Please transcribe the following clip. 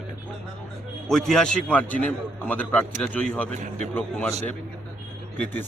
ঐতিহাসিক মার্জিনে আমাদের প্রার্থীরা জয়ী হবেন। বিপ্লব কুমার দেব, কৃতি।